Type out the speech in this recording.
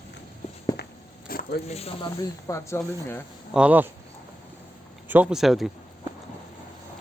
Bu ekmekten ben bir iki parça alayım ya. Al al. Çok mu sevdin?